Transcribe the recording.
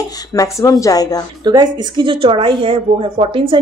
Maximum जाएगा। तो guys इसकी जो चौड़ाई है वो है 14